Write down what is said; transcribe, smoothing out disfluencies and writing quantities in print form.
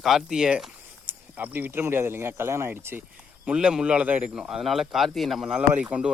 கார்த்தியை அப்படி விட்டுற முடியாது இல்லைங்க, கல்யாணம் ஆகிடுச்சு. முல்லை முள்ளால் தான் எடுக்கணும். அதனால் கார்த்தியை நம்ம நல்ல வழி கொண்டு.